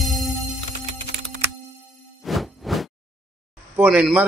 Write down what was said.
Pone en marcha.